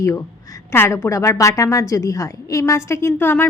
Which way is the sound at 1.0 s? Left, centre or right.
Left.